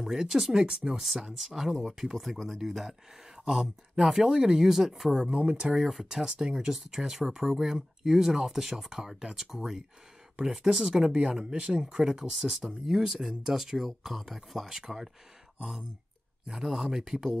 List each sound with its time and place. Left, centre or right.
0.0 s speech: centre
1.4 s speech: centre
5.3 s speech: right
5.8 s speech: centre
6.2 s speech: right
6.7 s speech: centre
11.1 s speech: right
16.4 s speech: centre